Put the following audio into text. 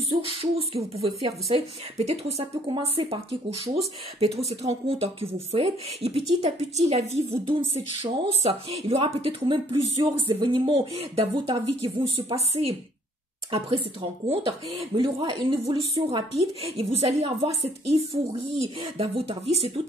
Choses que vous pouvez faire. Vous savez, peut-être ça peut commencer par quelque chose, peut-être cette rencontre que vous faites, et petit à petit, la vie vous donne cette chance. Il y aura peut-être même plusieurs événements dans votre vie qui vont se passer après cette rencontre, mais il y aura une évolution rapide et vous allez avoir cette euphorie dans votre vie. C'est tout.